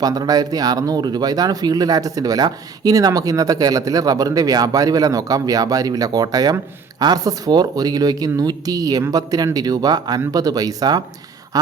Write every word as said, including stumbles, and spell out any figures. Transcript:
പന്ത്രണ്ടായിരത്തി അറുന്നൂറ് രൂപ. ഇതാണ് ഫീൽഡ് ലാറ്റക്സിന്റെ വില. ഇനി നമുക്ക് ഇന്നത്തെ കേരളത്തിലെ റബ്ബറിന്റെ വ്യാപാരി വില നോക്കാം. വ്യാപാരി വില Kottayam R S S four ഒരു കിലോയ്ക്ക് നൂറ്റി എൺപത്തിരണ്ട് രൂപ അൻപത് പൈസ.